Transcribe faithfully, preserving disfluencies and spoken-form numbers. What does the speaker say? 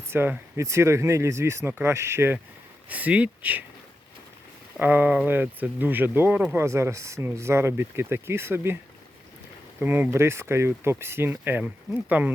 Від сірої гнилі, звісно, краще Свіч, але це дуже дорого, а зараз, ну, заробітки такі собі. Тому бризкаю Топсін М. Ну, там.